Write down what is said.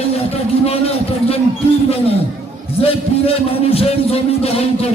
এক এক ইউনিয়নে এক একজন পীর বানায়, যে পীরে মানুষের জমি দখল করে।